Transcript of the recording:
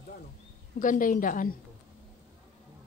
Maganda yung daan.